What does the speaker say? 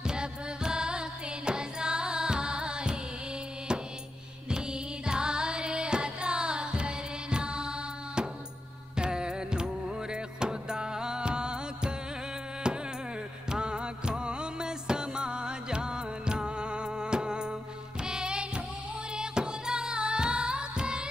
जब वक्त नज़र आए दीदार अता करना। ऐ नूर खुदा कर आँखों में समा जाना। ऐ नूर खुदा कर।